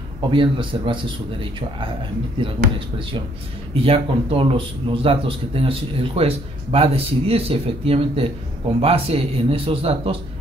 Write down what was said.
O bien reservarse su derecho a emitir alguna expresión. Y ya con todos los datos que tenga el juez, va a decidir si efectivamente con base en esos datos.